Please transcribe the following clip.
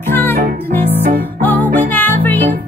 Kindness, oh, whenever you